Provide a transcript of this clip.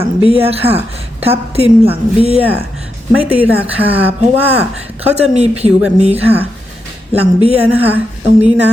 ลังเบี้ยค่ะ ทับทิมหลังเบี้ย ไม่ตีราคา เพราะว่าเขาจะมีผิวแบบนี้ค่ะ หลังเบี้ยนะคะ ตรงนี้นะ